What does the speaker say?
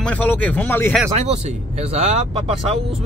Mãe falou o quê? Vamos ali rezar em você. Rezar pra passar os